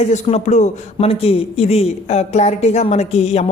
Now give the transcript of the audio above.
చేసుకున్నప్పుడు మనకి ఇది క్లారిటీగా మనకి.